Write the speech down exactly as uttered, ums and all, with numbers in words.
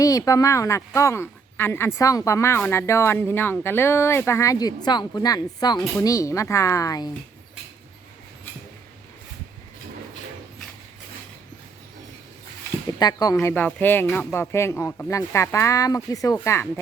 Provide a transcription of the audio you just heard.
นี่ป้าเมานะกล้องอันอันซ่องป้าเมานะดอนพี่น้องก็เลยไปหาหยุดซ่องผู้นั่นซ่องผู้นี่มาถ่าย เป็นตากล้องให้เบาแพงเนาะเบาแพงออกกำลังกายป้ามันคือโซกามแท้